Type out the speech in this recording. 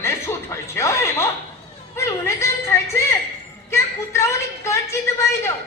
શું થાય છે હો એમાં? પણ મને તો એમ થાય છે કે આ કૂતરાઓની ગળચી દબાવી દઉં.